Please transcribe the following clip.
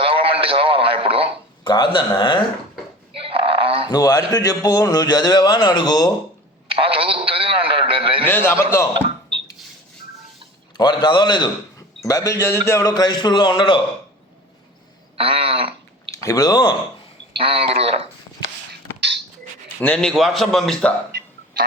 చదవమంటే చదవాలన్నా ఇప్పుడు? కాదన్నా, నువ్వు వాడితో చెప్పు, నువ్వు చదివావా అని అడుగు. చదివినా అంటాడు డైలీ. లేదు, అబద్ధం. వాడు చదవలేదు. బైబిల్ చదివితే ఎవడో క్రైస్తవుడుగా ఉండడు. ఇప్పుడు గురుగారు, నేను నీకు వాట్సాప్ పంపిస్తా.